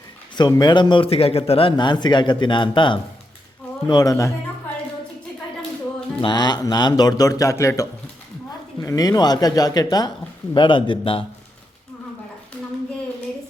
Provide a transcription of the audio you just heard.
So madam ಅವ್ರು ಸಿಗಾಕತ್ತಾರ, ನಾನು ಸಿಗಾಕತ್ತೀನ ಅಂತ ನೋಡೋಣ. ಚಿಕ್ಕ ಚಿಕ್ಕ ಐಟಮ್ಸು. ನಾನು ದೊಡ್ಡ ದೊಡ್ಡ ಚಾಕ್ಲೇಟು. ನೀನು ಹಾಕ ಜಾಕೆಟ ಬೇಡ ಅಂತಿದ್ನಾ? ಹಾಂ, ಬೇಡ, ನಮಗೆ ಲೇಡೀಸ್.